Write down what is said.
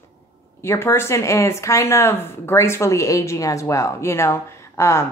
Your person is kind of gracefully aging as well, you know.